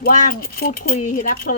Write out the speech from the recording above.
ว่างพูดคุยรับโทร